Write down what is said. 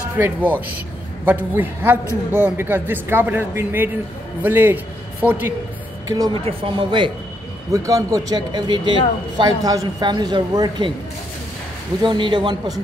Straight wash. But we have to burn because this carpet has been made in village 40 kilometers from away. We can't go check every day. No, 5,000 families are working. We don't need a one person.